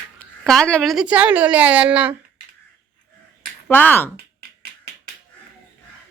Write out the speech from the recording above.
காதில் விழுந்துச்சா விழுகலையா? அதெல்லாம் வா.